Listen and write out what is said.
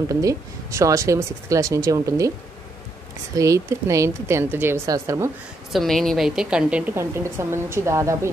ఉంటుంది. సోషల్ ఏమో 6th class నుంచే ఉంటుంది. So 8th 9th 10th జీవశాస్త్రము. So main ఇవైతే కంటెంట్కి సంబంధించి దాదాపు.